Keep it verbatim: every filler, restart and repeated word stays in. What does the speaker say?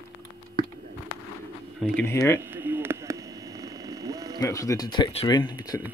And you can hear it. That's with the detector in. You can take the